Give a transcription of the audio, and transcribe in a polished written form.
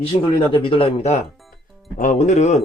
미신 돌린 남자 미돌라입니다. 오늘은